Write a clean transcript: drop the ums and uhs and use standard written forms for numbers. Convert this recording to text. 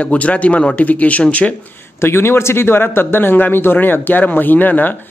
ગુજરાતીમાં નોટિફિકેશન છે. તો યુનિવર્સિટી દ્વારા તદ્દન હંગામી ધોરણે 11 મહિનાના.